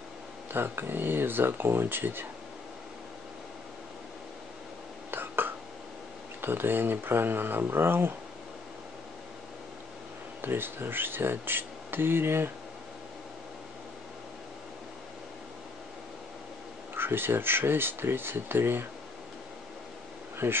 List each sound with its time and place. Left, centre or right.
0.5 s speech: right
5.1 s a sound: right
6.4 s speech: right
10.4 s speech: right
16.9 s speech: right
20.4 s speech: right